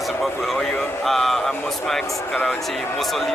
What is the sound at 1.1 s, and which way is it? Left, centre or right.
Speech, centre.